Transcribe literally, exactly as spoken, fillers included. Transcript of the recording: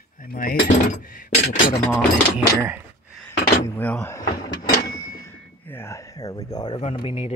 I might. We'll put them all in here. We will. Yeah, there we go. They're gonna be needed.